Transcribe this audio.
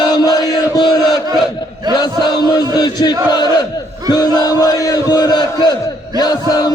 Kınamayı bırakın, yasamızı çıkarın. Kınamayı bırakın, yasamızı.